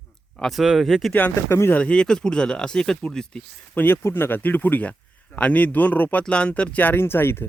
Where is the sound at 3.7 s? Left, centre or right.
Left.